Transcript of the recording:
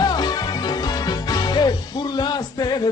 Te burlaste de